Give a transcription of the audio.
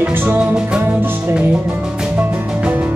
Some kind to stand.